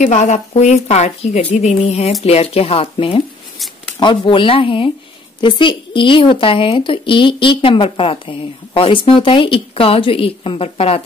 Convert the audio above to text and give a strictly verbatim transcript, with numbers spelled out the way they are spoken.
के बाद आपको ये कार्ड की गड्डी देनी है प्लेयर के हाथ में और बोलना है, जैसे ए होता है तो ए एक नंबर पर आता है और इसमें होता है इक्का जो एक नंबर पर आता है।